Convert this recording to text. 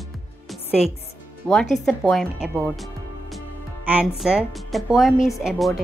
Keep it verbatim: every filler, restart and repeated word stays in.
six. What is the poem about? Answer. The poem is about a